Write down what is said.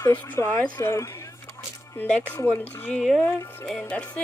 First try, so next one's GX, and that's it.